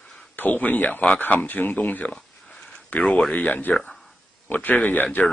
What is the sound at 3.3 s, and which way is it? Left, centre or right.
Speech, left.